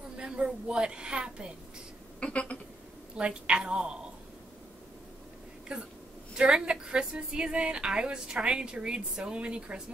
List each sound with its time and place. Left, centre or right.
0.2 s a woman's voice: centre
2.1 s a sound: centre
3.2 s a woman's voice: centre
5.7 s a woman's voice: centre